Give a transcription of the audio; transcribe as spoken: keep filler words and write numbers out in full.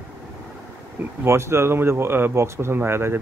Watch से ज़्यादा मुझे बॉक्स पसंद आया था जब।